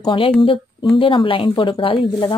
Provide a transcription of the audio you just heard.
இருக்கும் இல்லையா, இங்கே நம்ம லைன் போடக்கூடாது, இதில் தான்.